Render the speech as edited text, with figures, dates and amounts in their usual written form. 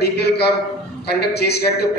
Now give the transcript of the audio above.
BPL camp conduct చేసినట్టు.